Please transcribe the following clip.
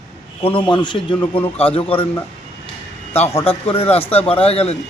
কোনো মানুষের জন্য কোনো কাজও করেন না, তা হঠাৎ করে রাস্তায় বাড়ায় গেলেন।